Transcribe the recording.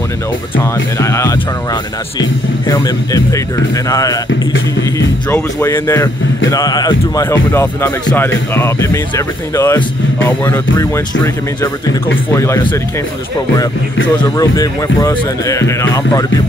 Into overtime, and I turn around and I see him in pay dirt, and he drove his way in there, and I threw my helmet off, and I'm excited. It means everything to us. We're in a 3-win streak. It means everything to Coach Foye. Like I said, he came from this program, so it's a real big win for us, and I'm proud to be a